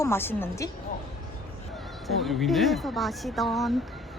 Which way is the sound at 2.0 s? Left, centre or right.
Centre.